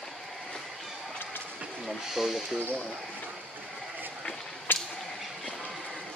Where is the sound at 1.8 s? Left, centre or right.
Centre.